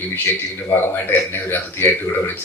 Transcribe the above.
ഇനിഷ്യേറ്റീവിന്റെ ഭാഗമായിട്ട് എന്നെ ഒരു അതിഥിയായിട്ട് ഇവിടെ വിളിച്ച്.